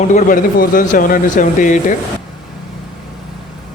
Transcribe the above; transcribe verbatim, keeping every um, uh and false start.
కూడా పడింది four thousand seven hundred seventy eight.